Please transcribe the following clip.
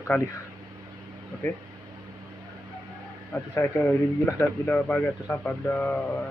Kalif. Okey. Nanti saya akan review lah bila barang tu sampai, bila.